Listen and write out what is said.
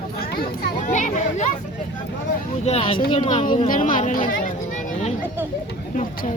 असं सोडताना ओमदान मारायला मागच्या.